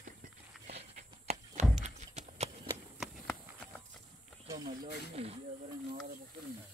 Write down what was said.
بیا بریم نهار بخوریم.